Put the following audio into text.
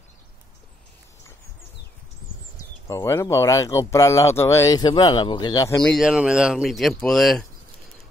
Pues bueno, pues habrá que comprarlas otra vez y sembrarlas, porque ya semilla no me da mi tiempo de.